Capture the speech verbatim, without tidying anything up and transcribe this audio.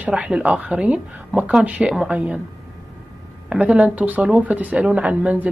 يشرح للآخرين مكان شيء معين. مثلا توصلون فتسألون عن منزل.